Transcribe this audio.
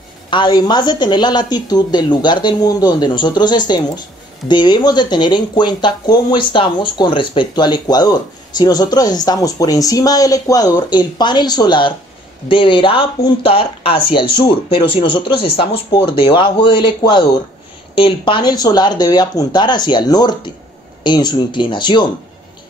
Además de tener la latitud del lugar del mundo donde nosotros estemos, debemos de tener en cuenta cómo estamos con respecto al ecuador. Si nosotros estamos por encima del ecuador, el panel solar deberá apuntar hacia el sur, pero si nosotros estamos por debajo del ecuador, el panel solar debe apuntar hacia el norte en su inclinación.